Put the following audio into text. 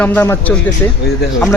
জমজমাট চলতেছে। আমরা।